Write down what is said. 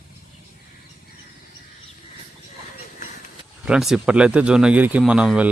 friends, ఇప్పట్లయితే జొన్నగిరికి మనం